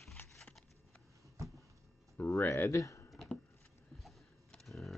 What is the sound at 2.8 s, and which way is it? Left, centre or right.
Typing, left.